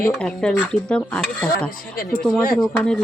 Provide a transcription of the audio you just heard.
একটা রুটির দাম 8 টাকা। তো তোমাদের ওখানে।